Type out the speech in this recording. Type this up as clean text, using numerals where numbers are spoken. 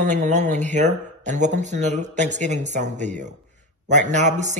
Longling here, and welcome to another Thanksgiving song video. Right now I'll be singing.